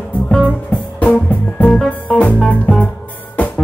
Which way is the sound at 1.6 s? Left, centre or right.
Centre.